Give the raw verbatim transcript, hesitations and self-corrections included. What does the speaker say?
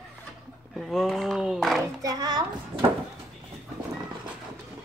Whoa. Is the house.